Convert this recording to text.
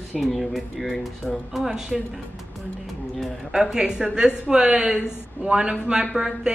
Seen you with earrings, so. Oh, I should then one day. Yeah. Okay, so this was one of my birthdays.